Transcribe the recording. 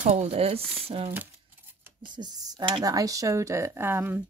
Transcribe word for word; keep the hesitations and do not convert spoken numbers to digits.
holders. So this is uh, that I showed at um,